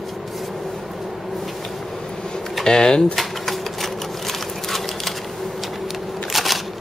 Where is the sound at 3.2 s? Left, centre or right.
Centre.